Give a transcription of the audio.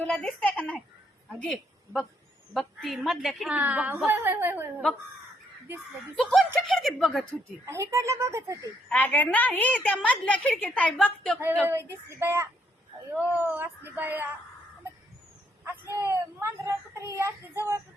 तुला दिसतंय का नाही? घे बघ, बघ ती मधल्या खिडकीत बघ बघ. होय होय होय होय होय. बघ. दिसलं दिसलं. तू कोणत्या खिडकीत बघत होती? इकडलं बघत होते. अगं नाही, त्या मधल्या खिडकीत आहे, बघ तो. होय होय होय, दिसली बाया. अयो, असली बाया, असले मांजरा कुत्री असली जवळ.